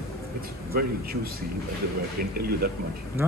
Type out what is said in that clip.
It's very juicy, by the way, I can tell you that much.